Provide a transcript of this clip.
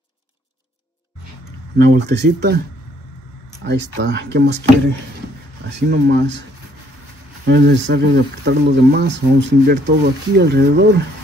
Una vueltecita. Ahí está. ¿Qué más quiere? Así nomás. No es necesario de apretar lo demás. Vamos a limpiar todo aquí alrededor.